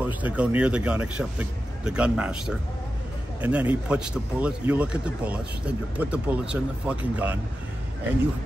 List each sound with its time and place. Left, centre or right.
0.0 s speech: centre